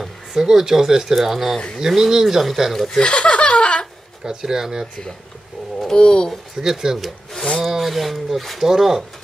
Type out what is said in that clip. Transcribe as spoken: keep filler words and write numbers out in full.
すごい調整してる。あの弓忍者みたいのが強くて、ガチレアのやつが。おお。すげえ強いんだよ。チャージドロー。